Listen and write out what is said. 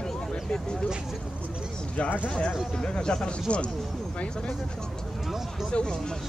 Já era. O primeiro já tá no segundo? Vai entrar. Esse é o último.